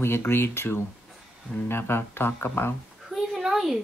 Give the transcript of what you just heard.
We agreed to never talk about. Who even are you?